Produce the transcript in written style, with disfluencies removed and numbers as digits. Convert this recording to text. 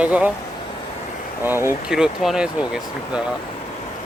5km 턴해서 오겠습니다.